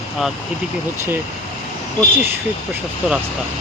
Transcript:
আর এদিকে হচ্ছে 25 ফিট প্রশস্ত রাস্তা।